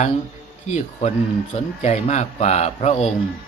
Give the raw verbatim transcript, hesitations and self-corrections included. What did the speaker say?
งที่คนสนใจมากกว่าพระองค์